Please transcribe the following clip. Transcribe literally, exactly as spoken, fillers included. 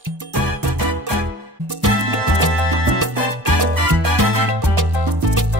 (no speech)